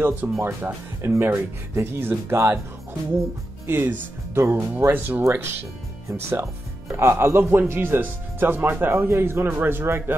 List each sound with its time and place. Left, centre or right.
0.0 s speech: right
3.6 s speech: right